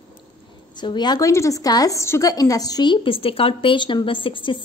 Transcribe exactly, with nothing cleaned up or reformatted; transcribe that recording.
So we are going to discuss sugar industry. Please take out page number sixty.